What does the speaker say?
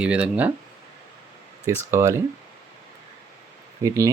ఈ విధంగా తీసుకోవాలి. వీటిని.